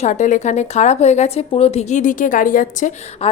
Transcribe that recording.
Shuttle এখানে খারাপ হয়ে গেছে, পুরো ধিকিয়ে ধিকিয়ে গাড়ি যাচ্ছে। আর